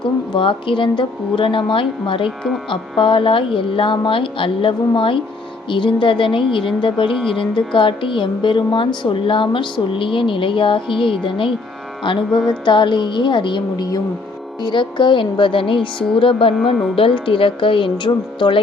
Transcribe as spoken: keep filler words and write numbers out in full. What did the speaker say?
வாக்கிறந்த பூரணமாய் மறைக்கு அப்பாலாய் எல்லாமாய் அல்லவுமாய் இருந்ததனை இருந்தபடி இருந்து காட்டி எம்பெருமான் சொல்லாமற் சொல்லிய நிலையாகிய இதனை அனுபவத்தாலேயே அறிய முடியும். திறக்க என்பதனைச் சூரபன்மன் உடல் திறக்க என்றும், தொலை.